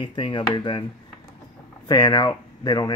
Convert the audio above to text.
Anything other than fan out. They don't.